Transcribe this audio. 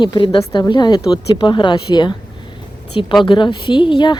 Предоставляет вот типография. Типография.